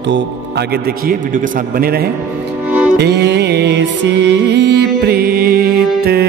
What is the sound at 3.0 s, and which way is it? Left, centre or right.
Music, right.